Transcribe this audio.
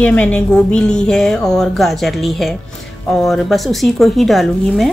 ये मैंने गोभी ली है और गाजर ली है और बस उसी को ही डालूंगी मैं।